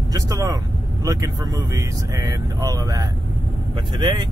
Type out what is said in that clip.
Just alone, looking for movies and all of that. But today,